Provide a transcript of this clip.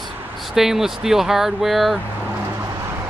Stainless steel hardware.